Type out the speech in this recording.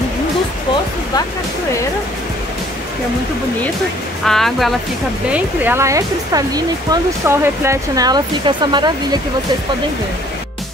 Um dos poços da cachoeira, que é muito bonito. A água, ela fica bem, ela é cristalina e quando o sol reflete nela, fica essa maravilha que vocês podem ver.